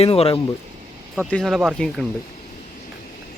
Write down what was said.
എന്ന് കുറേ മുമ്പ്. അപ്പോൾ അത്യാവശ്യം നല്ല പാർക്കിംഗ് ഒക്കെ ഉണ്ട്.